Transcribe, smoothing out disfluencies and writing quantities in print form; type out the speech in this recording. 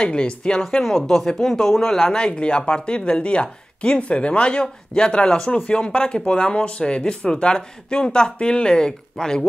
Nightly CyanogenMod 12.1, la Nightly a partir del día 15 de mayo ya trae la solución para que podamos disfrutar de un táctil al igual.